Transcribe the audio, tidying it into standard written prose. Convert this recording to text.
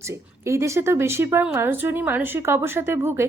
এই দেশে তো বেশিরভাগ মানুষজনই মানসিক অবসাদে ভুগে।